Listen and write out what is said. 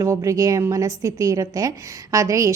ಕೆಲವೊಬ್ಬರಿಗೆ ಮನಸ್ಥಿತಿ ಇರುತ್ತೆ. ಆದರೆ.